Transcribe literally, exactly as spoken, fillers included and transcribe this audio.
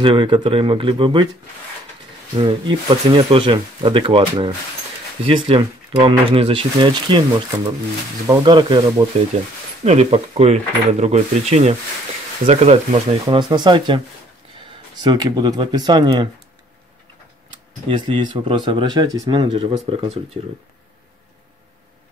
Которые могли бы быть. И по цене тоже адекватные. Если вам нужны защитные очки, может, там с болгаркой работаете, ну или по какой-либо другой причине, заказать можно их у нас на сайте. Ссылки будут в описании. Если есть вопросы, обращайтесь, менеджеры вас проконсультируют.